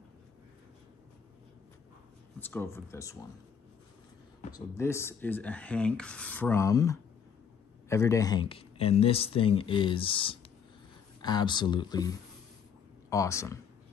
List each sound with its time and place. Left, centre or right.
2.4 s speech: centre
4.5 s speech: centre